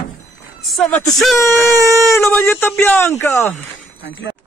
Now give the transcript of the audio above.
Salve a tutti! Sì, la maglietta bianca!